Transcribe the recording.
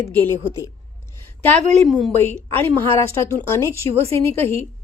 गेले होते. त्यावेळी मुंबई आणि महाराष्ट्रातून अनेक शिवसैनिकही.